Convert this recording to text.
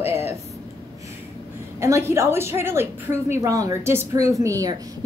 If. And like he'd always try to like prove me wrong or disprove me or,